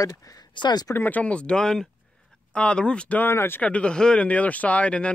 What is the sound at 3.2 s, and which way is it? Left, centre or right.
Speech, left.